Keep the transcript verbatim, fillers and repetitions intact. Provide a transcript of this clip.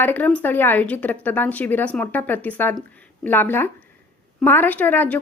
कार्यक्रमस्थळी आयोजित रक्तदान शिबिरास मोठा प्रतिसाद लाभला. महाराष्ट्र राज्य.